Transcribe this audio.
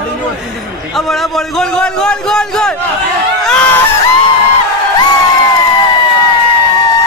Goal goal goal goal goal.